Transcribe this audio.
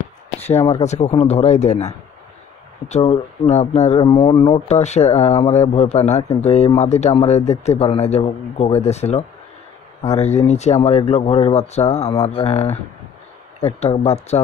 সে আমার কাছে কখনো ধরাই দেয় না। তো আপনার নোটটা সে আমার ভয় পায় না, কিন্তু এই মাদিটা আমার দেখতেই পারে না যে গোগাইতেছিল। আর এই যে নিচে আমার এগুলো ঘরের বাচ্চা, আমার একটা বাচ্চা।